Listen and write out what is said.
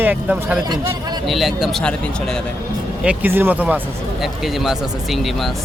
একদম 350। নিলে একদম 350 টাকা দেয়। 1 কেজির মতো মাছ আছে। 1 কেজি মাছ আছে, চিংড়ি মাছ।